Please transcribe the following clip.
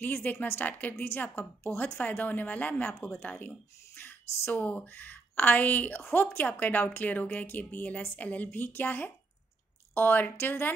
Please देखना start कर दीजिए, आपका बहुत फ़ायदा होने वाला है, मैं आपको बता रही हूँ। सो I hope कि आपका डाउट क्लियर हो गया कि BLS LLB क्या है। और टिल then.